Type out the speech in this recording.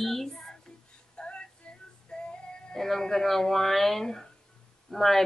And I'm gonna line my